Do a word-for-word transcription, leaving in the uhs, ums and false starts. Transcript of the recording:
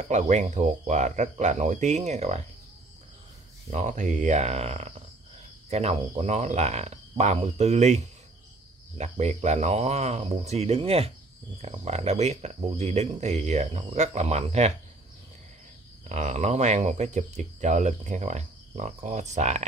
Rất là quen thuộc và rất là nổi tiếng nha các bạn. Nó thì à, cái nòng của nó là ba mươi tư ly, đặc biệt là nó buji đứng nha. Các bạn đã biết buji đứng thì nó rất là mạnh ha. À, nó mang một cái chụp giật trợ lực nha các bạn. Nó có xả.